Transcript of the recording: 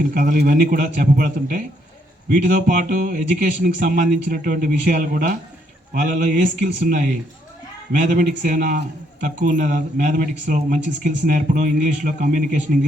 కథలు ఇవన్నీ కూడా చెప్పబడుతుంటాయి. వీటితో పాటు ఎడ్యుకేషన్కి సంబంధించినటువంటి విషయాలు కూడా, వాళ్ళలో ఏ స్కిల్స్ ఉన్నాయి, మ్యాథమెటిక్స్ ఏమైనా తక్కువ ఉన్నదా, మ్యాథమెటిక్స్లో మంచి స్కిల్స్ నేర్పడం, ఇంగ్లీష్లో కమ్యూనికేషన్.